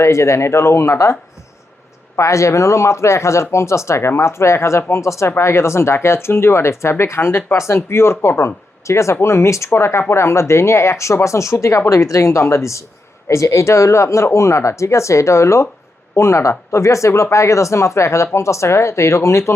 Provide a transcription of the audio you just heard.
এই যে দেন, এটা হলো ওন্নাটা, পায়ে যাবেন হলো মাত্র 1050 টাকা, মাত্র 1050 টাকা পায়ে গেছেন ঢাকা চুনরিবাটে। Fabric 100% pure cotton, ঠিক আছে? কোনো মিক্সড করা কাপড়ে আমরা দেইনি, 100% সুতি কাপড়ের ভিতরে কিন্তু আমরা দিচ্ছি। এই যে এটা হলো আপনার ওন্নাটা, ঠিক আছে? এটা হলো ওন্নাটা। তো ভিউয়ার্স, এগুলো পায়ে গেছে মাত্র 1050 টাকায়। তো এরকম নিত্য।